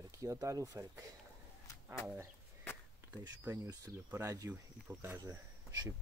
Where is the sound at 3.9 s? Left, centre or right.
Right.